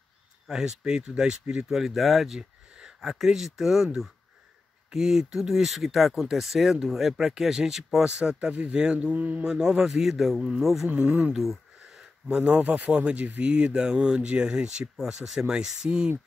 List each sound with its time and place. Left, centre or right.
0.5 s speech: centre
1.7 s speech: centre; by 9.4 s right
9.4 s speech: centre
11.3 s a sound: centre
12.3 s speech: right